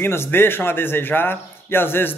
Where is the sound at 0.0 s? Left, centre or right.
Left.